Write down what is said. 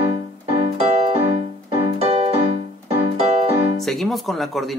Seguimos con la coordinación.